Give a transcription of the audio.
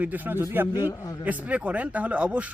নির্দেশনা যদি আপনি স্প্রে করেন তাহলে অবশ্যই।